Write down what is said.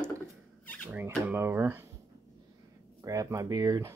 Bring him over. Grab my beard.